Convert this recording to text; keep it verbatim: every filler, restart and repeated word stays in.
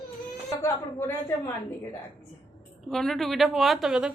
কাপড় পরে আছে, মার দিকে ডাকছে। গন্ডু টুপিটা পর, তোকে তো।